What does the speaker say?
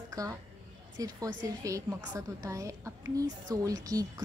का सिर्फ और सिर्फ एक मकसद होता है, अपनी सोल की।